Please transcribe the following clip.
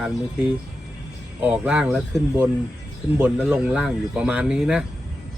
บางที ออกล่างแล้วขึ้นบนขึ้นบนแล้วลงล่างอยู่ประมาณนี้นะ